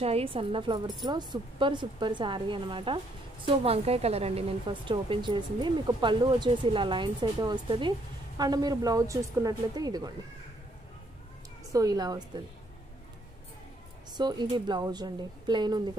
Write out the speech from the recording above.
సన్న ఫ్లవర్స్లో super super sari అనమాట. So వంకాయ కలర్ అండి నేను ఫస్ట్ ఓపెన్ చేసింది. మీకు పళ్ళు వచ్చేసి ఇలా లైన్స్ అయితే వస్తుంది. అండ్ మీరు బ్లౌజ్ చూసుకున్నట్లయితే ఇదిగోండి, సో ఇలా వస్తుంది. సో ఇది బ్లౌజ్ అండి, ప్లెయిన్ ఉంది.